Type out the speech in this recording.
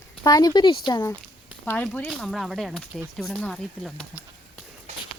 പാനിപ്പൂരി ഇഷ്ടമാണോ? പാനിപ്പൂരി നമ്മുടെ അവിടെയാണ് ടേസ്റ്റ്, ഇവിടെ ഒന്നും അറിയത്തില്ല ഉണ്ടാക്കാൻ.